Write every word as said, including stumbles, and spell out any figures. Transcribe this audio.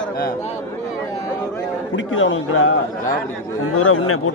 பிடிக்குதா உனக்குடா? ஒன்பது ரூபா முன்னே போட்டு.